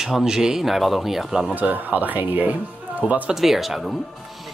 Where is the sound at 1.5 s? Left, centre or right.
Right.